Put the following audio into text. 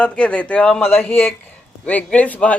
गेले तेव्हा मला ही एक वेगळीच भाषा.